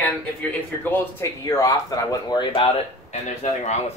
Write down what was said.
If your goal is to take a year off, then I wouldn't worry about it, and there's nothing wrong with